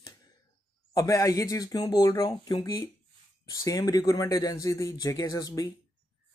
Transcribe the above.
अब मैं ये चीज़ क्यों बोल रहा हूँ, क्योंकि same recruitment agency थी JKSSB।